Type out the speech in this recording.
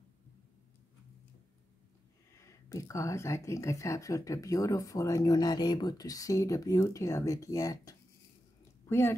Because I think it's absolutely beautiful and you're not able to see the beauty of it yet. We are